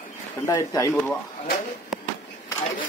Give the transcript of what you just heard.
2500 ரூபா.